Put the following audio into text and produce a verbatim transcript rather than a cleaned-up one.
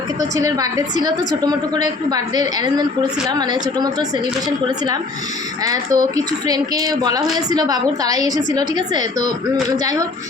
তো ছেলের বার্থডে ছিল, তো ছোটো মোটো করে একটু বার্থডে অ্যারেঞ্জমেন্ট করেছিলাম, মানে ছোটো মোটো সেলিব্রেশন করেছিলাম। তো কিছু ফ্রেন্ডকে বলা হয়েছিল বাবুর, তারাই এসেছিলো, ঠিক আছে। তো যাই হোক।